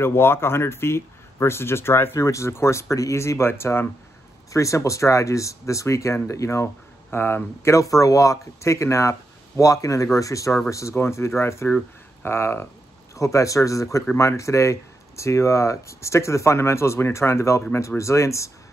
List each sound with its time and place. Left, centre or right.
0.0 s speech: left
4.5 s speech: left
7.7 s speech: left
13.1 s speech: left